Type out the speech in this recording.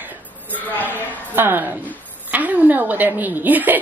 I don't know what that means.